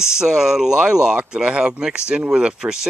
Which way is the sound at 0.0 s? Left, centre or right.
Centre.